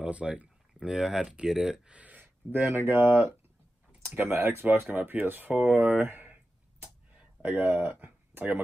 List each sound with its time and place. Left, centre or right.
0.0 s speech: right
0.7 s speech: centre
1.2 s speech: centre
1.9 s a sound: right
2.8 s speech: right
4.1 s speech: right
7.2 s speech: right